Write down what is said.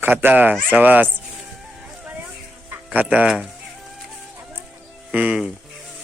খাতা, সাবাস, খাতা। হুম।